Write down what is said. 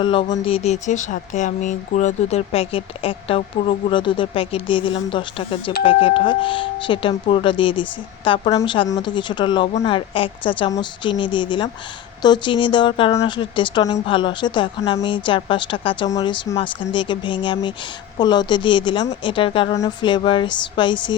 লবণ দিয়ে দিয়েছি, সাথে আমি গুঁড়া দুধের প্যাকেট একটা পুরো গুঁড়া দুধের প্যাকেট দিয়ে দিলাম, 10 টাকার যে প্যাকেট হয় সেটা আমি পুরোটা দিয়ে দিয়েছি। তারপর আমি স্বাদ মতো কিছুটা লবণ আর 1 চা চামচ চিনি দিয়ে দিলাম। তো চিনি দেওয়ার কারণে আসলে টেস্ট অনেক ভালো আসে। তো এখন আমি 4-5টা কাঁচামরিচ মাঝখান দিয়ে ভেঙে আমি পোলাওতে দিয়ে দিলাম। এটার কারণে ফ্লেভার স্পাইসি।